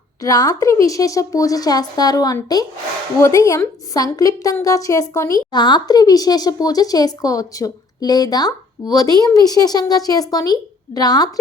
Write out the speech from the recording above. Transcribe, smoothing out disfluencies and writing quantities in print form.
రాత్రి విశేష పూజ చేస్తారు అంటే ఉదయం సంక్లిప్తంగా చేసుకొని రాత్రి విశేష పూజ చేసుకోవచ్చు. లేదా ఉదయం విశేషంగా చేసుకొని రాత్రి.